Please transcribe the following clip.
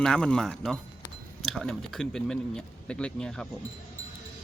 น้ำมันหมาดเนาะ นะครับเนี่ยมันจะขึ้นเป็นเม็ดอย่างเงี้ยเล็กๆเงี้ยครับผม